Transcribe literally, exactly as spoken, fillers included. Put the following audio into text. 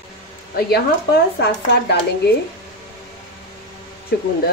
और यहाँ पर साथ साथ डालेंगे चुकंदर।